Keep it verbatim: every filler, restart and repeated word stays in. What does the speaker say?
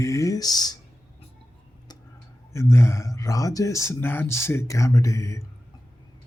Is இந்த Rajesh Nancy comedy.